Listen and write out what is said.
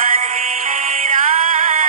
Radhe.